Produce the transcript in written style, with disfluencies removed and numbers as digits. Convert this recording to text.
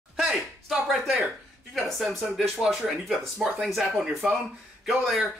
Hey, stop right there. If you've got a Samsung dishwasher and you've got the SmartThings app on your phone, go there,